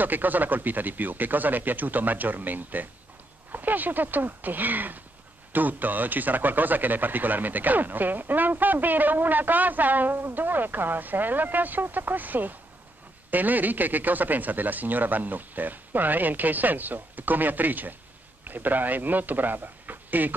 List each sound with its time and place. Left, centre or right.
0.0 s speech: right